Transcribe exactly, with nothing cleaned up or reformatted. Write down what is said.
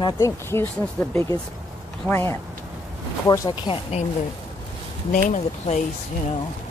I think Houston's the biggest plant. Of course, I can't name the name of the place, you know.